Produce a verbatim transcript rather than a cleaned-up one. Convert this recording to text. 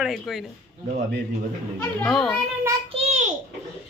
પડે કોઈને. દવા બે દી વધારે લઈ લે. હા. નથી.